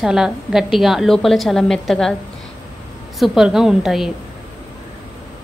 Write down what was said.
చాలా గట్టిగా, లోపల చాలా మెత్తగా సూపర్గా ఉంటాయి.